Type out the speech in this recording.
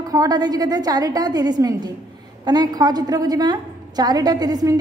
ଖଟା ଦେଇଛି କେତେ? 4ଟା 30 ମିନିଟ୍। ତାହେଲେ ଖ ଚିତ୍ରକୁ ଯିବା। 4ଟା 30 ମିନିଟ୍।